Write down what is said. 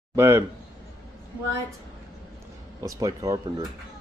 Babe. What? Let's play carpenter.